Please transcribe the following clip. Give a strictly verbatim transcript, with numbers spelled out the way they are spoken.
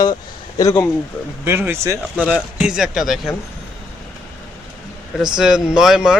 এরকম বের হয়েছে। আপনারা এই যে একটা দেখেন, এটা হচ্ছে নয় মার্চ।